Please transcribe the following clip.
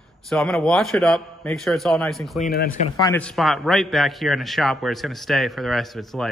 So I'm gonna wash it up, make sure it's all nice and clean, and then it's gonna find its spot right back here in the shop where it's gonna stay for the rest of its life.